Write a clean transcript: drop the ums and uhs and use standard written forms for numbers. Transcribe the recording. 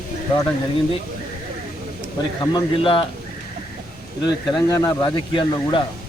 రావడం జరిగింది. మరి ఖమ్మం జిల్లా ఈరోజు తెలంగాణ రాజకీయాల్లో కూడా.